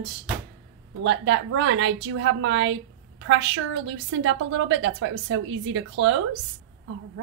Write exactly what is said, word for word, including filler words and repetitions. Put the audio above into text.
Let that run. I do have my pressure loosened up a little bit. That's why it was so easy to close. All right.